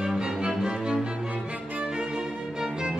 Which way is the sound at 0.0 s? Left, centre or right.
Right.